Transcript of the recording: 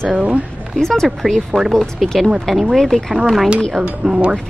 So these ones are pretty affordable to begin with anyway. They kind of remind me of Morphe.